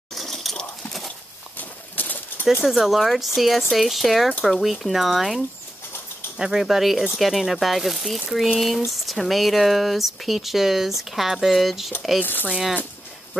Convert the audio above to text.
This is a large CSA share for week 9. Everybody is getting a bag of beet greens, tomatoes, peaches, cabbage, eggplant,